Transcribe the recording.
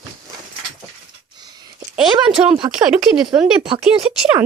에반처럼 바퀴가 이렇게 됐었는데 바퀴는 색칠이 안